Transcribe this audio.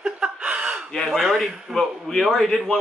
Yeah, we already did one.